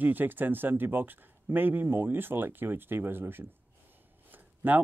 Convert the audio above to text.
GTX 1070 box may be more useful at QHD resolution. Now,